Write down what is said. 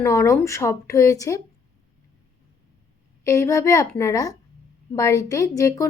নরম সফট হয়েছে। এইভাবে আপনারা বাড়িতে যে কোনো